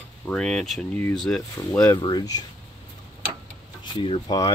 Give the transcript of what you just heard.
wrench and use it for leverage. Cheater pipe.